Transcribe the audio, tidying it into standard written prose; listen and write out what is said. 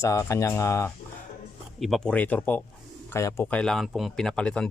Sa kanyang evaporator po. Kaya po kailangan pong pinapalitan.